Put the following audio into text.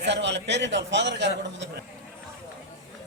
Sir, వాళ్ళ parent, వాళ్ళ father గారు కూడా ముందుకు రండి.